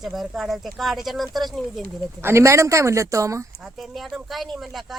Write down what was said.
बाहेर काढायला ते काढायच्या नंतरच निवेदन दिलं ते. आणि मॅडम काय म्हणलं तेव्हा मग? हा, ते मॅडम काय नाही म्हणल्या. काय.